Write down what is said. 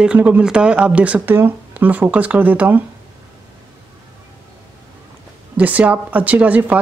देखने को मिलता है, आप देख सकते हो। तो मैं फोकस कर देता हूँ जिससे आप अच्छी खासी फास्ट।